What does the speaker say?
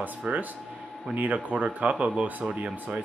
First, we need a quarter cup of low sodium soy.